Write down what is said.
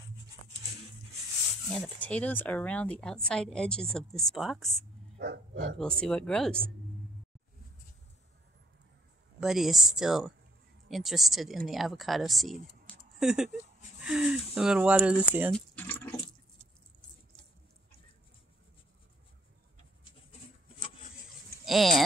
And the potatoes are around the outside edges of this box, and we'll see what grows. Buddy is still interested in the avocado seed. I'm going to water this in. And